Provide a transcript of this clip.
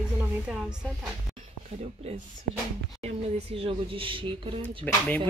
Cadê o preço, gente? Temos esse jogo de xícara de Bem café.